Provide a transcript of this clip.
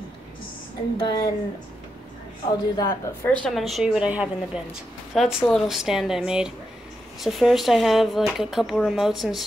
And then I'll do that. But first I'm going to show you what I have in the bins. So that's the little stand I made. So first I have like a couple remotes and